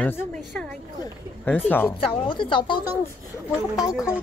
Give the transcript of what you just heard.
都没下来过，很少。找了，我在找包装，我要包扣。